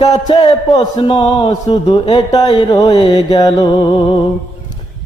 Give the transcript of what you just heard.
কাছে প্রশ্ন শুধু এটাই রয়ে গেল।